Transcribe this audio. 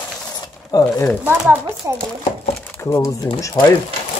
Aa, evet. Baba bu senin. Kılavuzluymuş. Hayır.